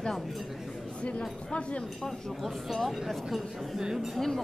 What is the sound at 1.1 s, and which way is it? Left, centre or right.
Speech, left.